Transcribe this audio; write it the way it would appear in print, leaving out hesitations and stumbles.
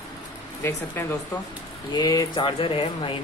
देख सकते हैं दोस्तों, ये चार्जर है।